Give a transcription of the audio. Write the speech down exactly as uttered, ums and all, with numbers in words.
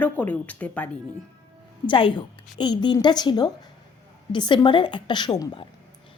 করে উঠতে পারিনি। যাই হোক, এই দিনটা ছিল ডিসেম্বরের একটা সোমবার।